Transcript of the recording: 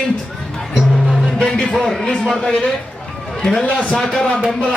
24 release ಮಾಡ್ತಾ ಇದೆ. ನೀವೆಲ್ಲ ಸಹಕಾರ, ಬೆಂಬಲ.